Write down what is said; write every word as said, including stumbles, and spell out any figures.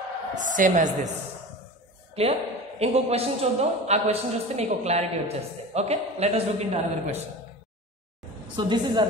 Same as this. Clear? ఇంకో question చూద్దాం. ఆ క్వశ్చన్ చూస్తే మీకు క్లారిటీ వచ్చేస్తుంది. Okay, let us look into another question. So this is our.